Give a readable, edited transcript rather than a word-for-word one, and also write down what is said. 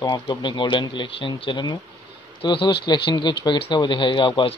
हूँ आपके अपने golden collection channel में। तो दोस्तों कुछ कलेक्शन के कुछ पैकेट्स का वो दिखाएगा आपको आज।